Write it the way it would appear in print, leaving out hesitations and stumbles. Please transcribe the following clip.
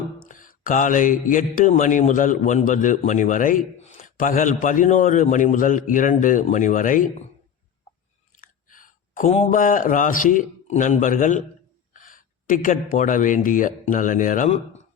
காலை 8 மணி முதல் 9 மணி வரை, பகல் 11 மணி முதல் 2 மணி வரை. கும்ப ராசி நண்பர்கள் டிக்கெட் போட வேண்டிய நல்ல நேரம்.